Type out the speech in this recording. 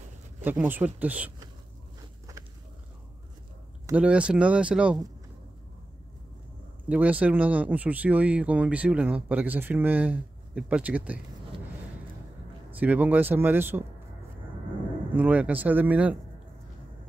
Está como suelto eso. No le voy a hacer nada de ese lado. Le voy a hacer un surcido ahí como invisible, ¿no? Para que se firme el parche que está ahí. Si me pongo a desarmar eso, no lo voy a alcanzar a terminar.